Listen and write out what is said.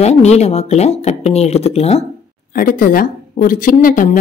நீல வாக்கில் கட் பண்ணி எடுத்துக்கலாம். அடுத்ததாக ஒரு சின்ன டம்ளர்.